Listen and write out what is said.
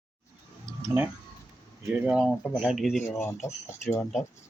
അങ്ങനെ 20 രൂപയുടെ നോട്ട് പല രീതിയിലുള്ളതുണ്ട്, 10 രൂപ ഉണ്ട്.